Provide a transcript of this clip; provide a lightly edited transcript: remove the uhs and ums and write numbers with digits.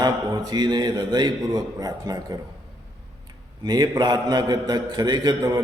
પહોંચીને હૃદયપૂર્વક પ્રાર્થના કરો ને એ પ્રાર્થના કરતાં ખરેખર તમારી.